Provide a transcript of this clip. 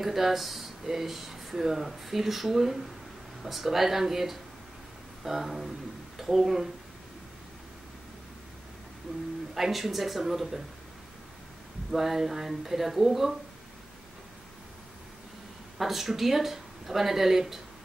Dass ich für viele Schulen, was Gewalt angeht, Drogen, eigentlich wie ein Sechser im Lotto bin. Weil ein Pädagoge hat es studiert, aber nicht erlebt.